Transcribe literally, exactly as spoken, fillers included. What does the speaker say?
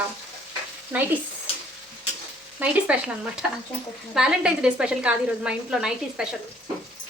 Nighties, nightie special అనమాట. Valentine's day special కాదు ఈరోజు మా ఇంట్లో, నైటీ స్పెషల్.